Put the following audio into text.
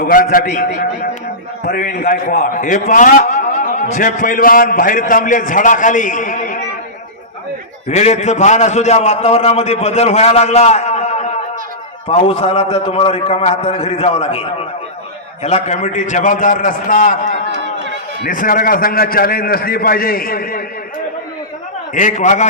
दोघांसाठी. प्रवीण गायकवाड. हे पहा, जे पैलवान बाहेर थांबले झाडाखाली, वेळेचं भान असू द्या, वातावरणामध्ये बदल व्हायला लागला. पाऊस आला तर तुम्हाला रिकाम्या हाताने घरी जावं लागेल. याला कमिटी जबाबदार नसणार. निसर्गासंग चॅलेंज नसली पाहिजे. एक वाघा.